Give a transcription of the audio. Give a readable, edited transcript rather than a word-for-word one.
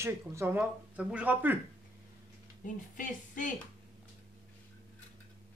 Comme ça au moins, ça bougera plus. Une fessée.